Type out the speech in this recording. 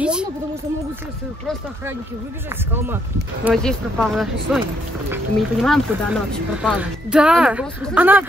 Потому что могут сейчас просто охранники выбежать с холма. Но здесь пропала наша Соня. И мы не понимаем, куда она вообще пропала. Да, она.